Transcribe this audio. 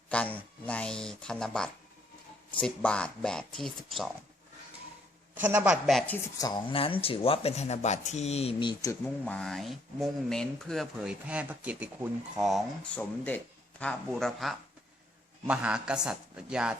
กันในธนบัตร 10 บาทแบบที่ 12 ธนบัตรแบบที่ 12 นั้นถือว่าเป็นธนบัตรที่มีจุดมุ่งหมาย มุ่งเน้นเพื่อเผยแพร่พระเกียรติคุณของสมเด็จพระบูรพ มหากษัตริยา